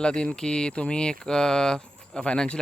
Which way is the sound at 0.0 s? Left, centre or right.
Centre.